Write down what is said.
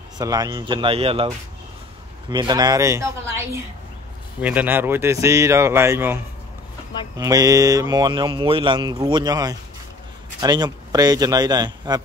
ស្រឡាញ់ចំណីឥឡូវគ្មានតាណាទេ ដល់កន្លែង មានតាណារួចទេស៊ីដល់កន្លែងមកមេមន់ខ្ញុំមួយឡើងរួញអស់ហើយអានេះខ្ញុំប្រេចំណីដែរ។